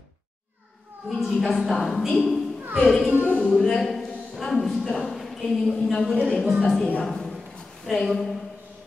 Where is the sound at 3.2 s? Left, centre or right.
Left.